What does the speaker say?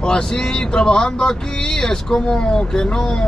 O así, trabajando aquí, es como que no.